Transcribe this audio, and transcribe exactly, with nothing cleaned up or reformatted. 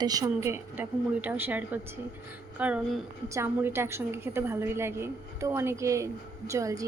সঙ্গে দেখো মুড়িটাও শেয়ার করছি, কারণ চা মুড়িটা একসঙ্গে খেতে ভালোই লাগে। তো অনেকে জল।